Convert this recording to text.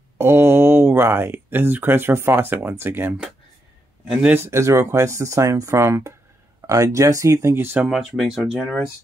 Alright, this is Christopher Fawcett once again. And this is a request to sign from Jesse. Thank you so much for being so generous.